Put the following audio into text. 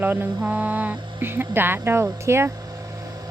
Los nws ho dav dhau thiab.